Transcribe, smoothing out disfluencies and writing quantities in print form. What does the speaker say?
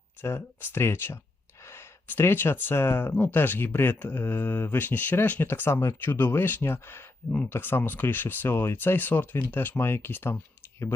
Це Встреча. Встреча — це, ну, теж гібрид вишні з черешнею, так само як Чудо вишня. Ну, так само, скоріше всього, і цей сорт, він теж має якийсь там гібрид.